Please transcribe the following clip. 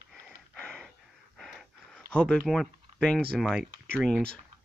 Hope there's more things in my dreams.